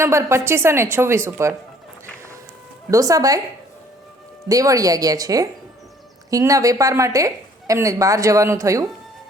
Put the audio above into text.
Number 25 અને 26 ઉપર ડોસાભાઈ દેવળિયા ગયા છે. હિંગના વેપાર માટે એમને બહાર જવાનું થયું.